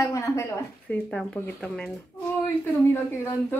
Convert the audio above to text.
Con la. Sí, está un poquito menos. Uy, pero mira qué grande.